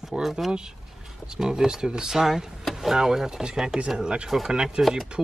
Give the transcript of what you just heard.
Four of those. Let's move this to the side. Now we have to disconnect these electrical connectors. You pull.